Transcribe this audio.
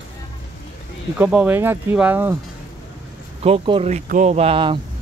Y como ven, aquí va Coco Rico, va.